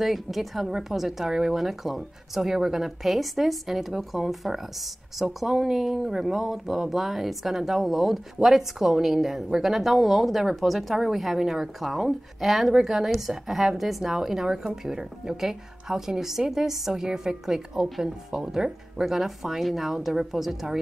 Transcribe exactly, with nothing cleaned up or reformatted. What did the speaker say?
The GitHub repository we wanna clone. So here we're gonna paste this and it will clone for us. So cloning, remote, blah, blah, blah. It's gonna download what it's cloning then. We're gonna download the repository we have in our cloud, and we're gonna have this now in our computer, okay? How can you see this? So here if I click open folder, we're gonna find now the repository.